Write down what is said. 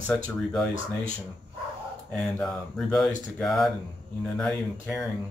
Such a rebellious nation, and rebellious to God, and, you know, not even caring.